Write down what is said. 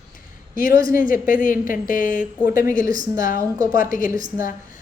ఈరోజు నేను చెప్పేది ఏంటంటే, కూటమి గెలుస్తుందా, ఇంకో పార్టీ గెలుస్తుందా?